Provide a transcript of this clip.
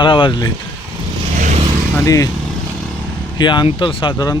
12 वाजलेत आणि हे अंतर साधारण.